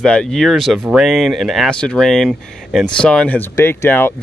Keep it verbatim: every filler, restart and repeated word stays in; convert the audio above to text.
That years of rain and acid rain and sun has baked out.